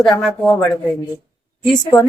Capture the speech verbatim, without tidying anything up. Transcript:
అమ్మాయి పూల పడిపోయింది. తీసుకొని.